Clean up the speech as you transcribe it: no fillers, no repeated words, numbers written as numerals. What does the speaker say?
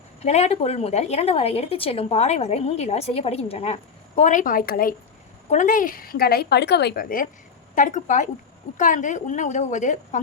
விளையாட்டுப் பொருள் முதல் இறந்தவரை எடுத்துச் செல்லும் பாடை வரை மூங்கிலால் செய்யப்படுகின்றன. கோரை பாய்க்கலை. குழந்தைகளை படுக்க வைப்பது, தடுக்குப்பாய், உட்கார்ந்து உண்ண உதவுவது.